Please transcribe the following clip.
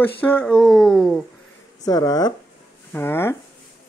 Siya, oh. Sarap. Ha?